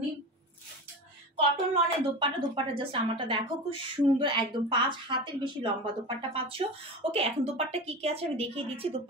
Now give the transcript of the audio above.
Cotton লনের dupatta, dupatta just আমারটা দেখো খুব সুন্দর, একদম 5 হাতের বেশি লম্বা দোপাট্টা পাচ্ছ। ওকে, এখন দোপাট্টা কি কি আছে আমি দেখিয়ে দিচ্ছি।